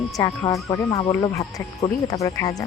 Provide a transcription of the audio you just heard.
চা খাওয়ার পরে মা বললো ভাত টাত করি, তারপরে খাওয়া।